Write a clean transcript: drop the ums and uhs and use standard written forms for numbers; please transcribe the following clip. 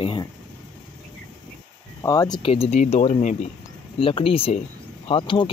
हैं। आज के जदीद दौर में भी लकड़ी से हाथों की।